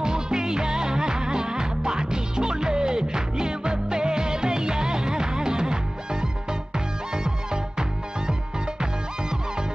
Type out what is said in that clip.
பாட்டு சொல்லு இவ பேரையா.